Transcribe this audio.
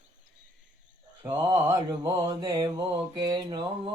সর্বদেবকে নম।